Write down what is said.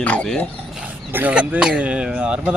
இது இங்கே வந்து அர்மதா.